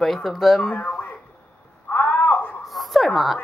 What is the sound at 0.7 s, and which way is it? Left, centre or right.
Speech, left.